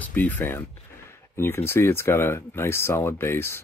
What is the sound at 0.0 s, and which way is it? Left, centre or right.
Speech, left.